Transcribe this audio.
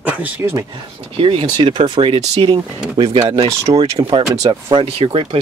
Excuse me. Here you can see the perforated seating. We've got nice storage compartments up front here. Great place.